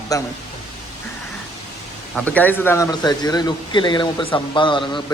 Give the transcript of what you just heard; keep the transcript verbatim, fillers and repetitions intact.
അതാണ്. അപ്പൊ ഗൈസ്, ഇതാണ് നമ്മുടെ സജീർ. ലുക്ക് ഇല്ലെങ്കിലും മുപ്പത് സംഭവം എന്ന് പറയുന്നത്.